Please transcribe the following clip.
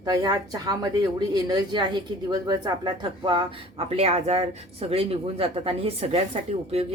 तर ह्या चहामध्ये एवढी एनर्जी आहे की दिवसभरचा आपला थकवा, आपले आजार सगळे निघून जातात आणि हे सगळ्यांसाठी उपयोगी.